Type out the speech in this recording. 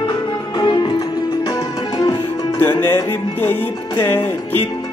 Dönerim deyip de git.